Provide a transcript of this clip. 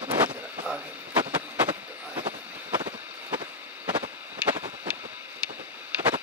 जरा आगे निकलने तो आएगा नहीं।